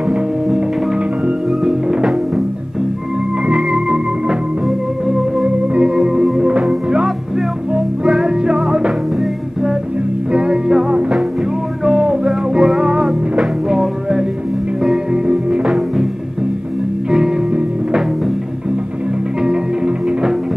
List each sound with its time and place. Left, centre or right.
0.1 s music: centre
3.4 s music: right
5.4 s organ: right
5.9 s music: centre
10.3 s music: right
15.2 s music: centre
20.1 s music: centre